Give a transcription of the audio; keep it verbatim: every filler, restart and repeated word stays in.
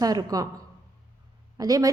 இருக்கும். அதே மாதிரி.